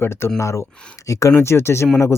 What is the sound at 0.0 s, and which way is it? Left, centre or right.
Speech, left.